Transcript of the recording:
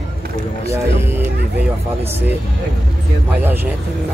E aí ele veio a falecer, mas a gente